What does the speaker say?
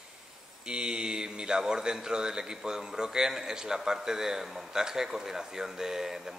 Y mi labor dentro del equipo de Unbroken es la parte de montaje, coordinación de